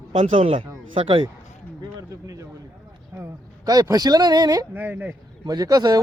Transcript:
55ला सकाळी. काय फशीला नाही? नाही नाही. नाही. म्हणजे कसं आहे?